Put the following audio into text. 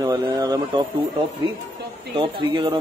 वाले हैं। अगर मैं टॉप 3 की अगर मैं।